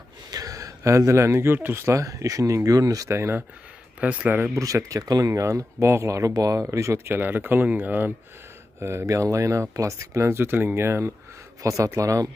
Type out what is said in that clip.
Eldilarni ko'rib turibsizlar, shunning ko'rinishida yana pastlari burchatga qilingan, bog'lari bor, reshotkalari qilingan, bu yoqlar yana plastik bilan tuzatilgan, fasadlar ham.